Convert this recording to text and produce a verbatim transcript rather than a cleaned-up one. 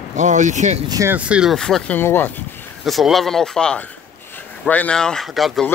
Oh, you can't, you can't see the reflection in the watch. It's eleven oh five. Right now, I got the.